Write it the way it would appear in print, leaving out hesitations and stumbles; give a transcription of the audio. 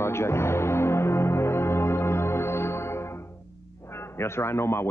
Project. Yes, sir, I know my way.